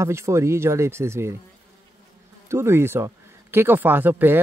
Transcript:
Larva de forídeo, olha aí pra vocês verem. Tudo isso, ó. O que que eu faço? Eu pego.